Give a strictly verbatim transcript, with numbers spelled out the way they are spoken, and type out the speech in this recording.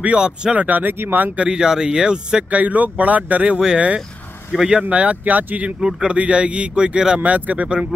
अभी ऑप्शनल हटाने की मांग करी जा रही है, उससे कई लोग बड़ा डरे हुए हैं कि भैया नया क्या चीज़ इंक्लूड कर दी जाएगी। कोई कह रहा है मैथ्स का पेपर इंक्लूड।